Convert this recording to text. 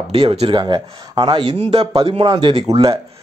அப்படியே வச்சுருக்காங்க. ஆனால் இந்த 13ஆம் தேதிக்குள்ளே